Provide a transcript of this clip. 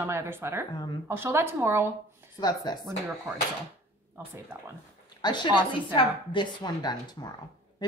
On my other sweater. I'll show that tomorrow. So that's this. When we record, so I'll save that one. I should at least have this one done tomorrow.